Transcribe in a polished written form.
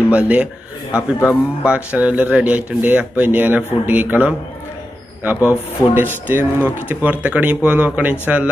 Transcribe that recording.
വന്ന്. അപ്പോൾ ഇപ്പം ഭക്ഷണം എല്ലാം റെഡി ആയിട്ടുണ്ട്. അപ്പോൾ ഇനി ഞാൻ ഫുഡ് കഴിക്കണം. അപ്പോൾ ഫുഡ് കഴിച്ചിട്ട് നോക്കിയിട്ട് പുറത്തൊക്കെ ഇറങ്ങി പോകാൻ നോക്കണം ഇൻഷാ.